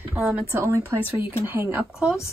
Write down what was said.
It's the only place where you can hang up clothes.